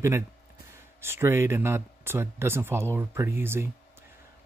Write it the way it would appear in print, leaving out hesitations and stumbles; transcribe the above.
Keeping it straight and not so it doesn't fall over pretty easy.